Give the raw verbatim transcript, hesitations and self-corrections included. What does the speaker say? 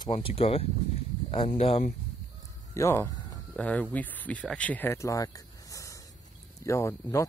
One to go, and um, yeah, uh, we've we've actually had like, yeah, not.